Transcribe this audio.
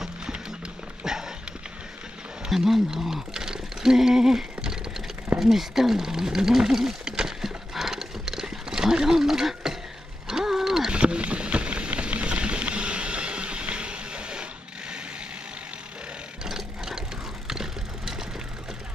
I'm alone, Mr. Lonely. I don't.